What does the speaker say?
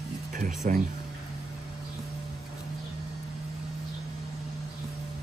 You poor thing.